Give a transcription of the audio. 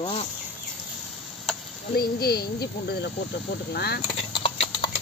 வந்து இஞ்சி பூண்டு இதில் போட்டுக்கலாம்.